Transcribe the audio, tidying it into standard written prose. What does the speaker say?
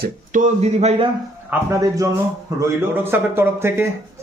তো দিদিভাইরা, আপনাদের জন্য রইল ওয়ার্কশপের তরফ থেকে।